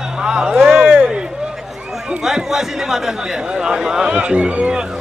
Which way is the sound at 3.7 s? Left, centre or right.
Centre.